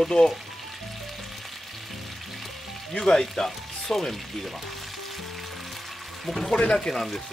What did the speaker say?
ど湯がいたそうめん入れます。もうこれだけなんです。